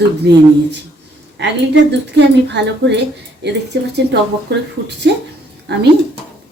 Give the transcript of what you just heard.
দুধ নিয়ে নিয়েছি। 1 লিটার দুধকে আমি ভালো করে, দেখতে পাচ্ছেন টকবক করে ফুটছে, আমি